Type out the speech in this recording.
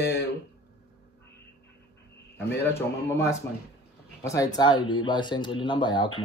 Ewe. Mamela, jonga mamasi man. Basayitsali le, basengicela inamba yakho.